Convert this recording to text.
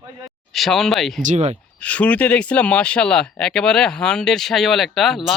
শাওন ভাই। জি ভাই। শুরুতে দেখছিলাম মাশাআল্লাহ একেবারে 100 শাহিওয়াল একটা।